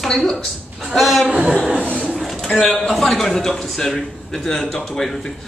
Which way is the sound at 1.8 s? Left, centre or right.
Left.